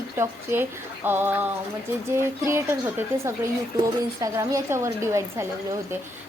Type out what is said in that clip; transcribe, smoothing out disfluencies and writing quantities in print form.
टिकटॉकचे म्हणजे जे क्रिएटर होते ते सगळे यूट्यूब, इंस्टाग्राम याच्यावर डिवाईड झालेले होते.